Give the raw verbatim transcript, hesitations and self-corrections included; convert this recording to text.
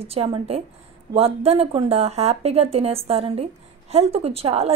ఇచ్చామంటే వద్దనకుండా హ్యాపీగా తినేస్తారండి. హెల్త్కు చాలా.